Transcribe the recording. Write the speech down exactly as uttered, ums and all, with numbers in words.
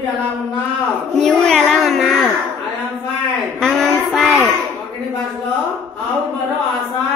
ఎలా ఉన్నావు? నీవు ఎలా ఉన్నావు? I am fine. I am fine. Konkani భాషలో हांव बरो आसा.